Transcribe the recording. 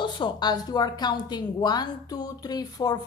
Also, as you are counting 1, 2, 3, 4,